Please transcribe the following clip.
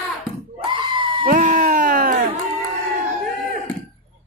Wah.